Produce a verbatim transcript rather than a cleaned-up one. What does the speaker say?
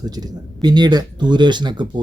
ആസ്വദിച്ചിരുന്നത്. പിന്നീട് ദൂരദർശനൊക്കെ പോയി.